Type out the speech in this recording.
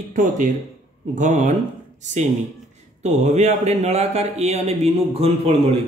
78 ઘન સેમી. તો હવે આપણે નળાકાર એ અને બીનું ઘનફળ મળ્યું.